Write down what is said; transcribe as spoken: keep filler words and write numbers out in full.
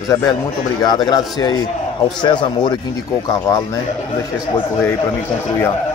Zé Belo, muito obrigado. Agradecer aí ao César Moura que indicou o cavalo, né? Eu deixei esse boi correr aí pra mim concluir a,